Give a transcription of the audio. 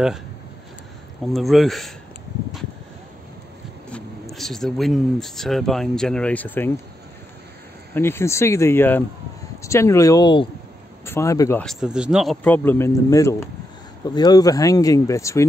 On the roof. This is the wind turbine generator thing, and you can see the it's generally all fiberglass. There's not a problem in the middle, but the overhanging bits, we